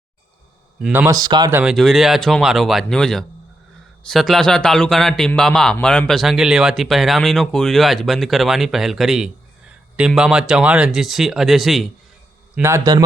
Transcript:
નમસ્કાર, તમે જોઈ રહ્યા છો મારો વાજ ન્યૂઝ. સતલાસણા તાલુકાના ટીંબામાં મરણ પ્રસંગે લેવાતી પહેરામણીનો કુરિવાજ બંધ કરવાની પહેલ કરી. ટીંબામાં ચૌહાણ રણજીતસિંહ અદેશીના ધર્મ.